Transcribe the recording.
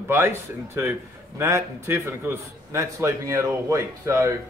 Base and to Nat and Tiff, and of course Nat's sleeping out all week, so.